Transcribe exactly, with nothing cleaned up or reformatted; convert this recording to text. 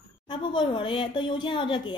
俺婆婆说的，等有钱了再给。